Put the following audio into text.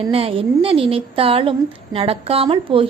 என்ன நினைத்தாலும் நடக்காமல்.